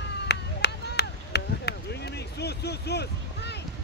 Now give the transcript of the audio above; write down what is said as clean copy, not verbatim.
Nu-i nimic, sus, sus, sus!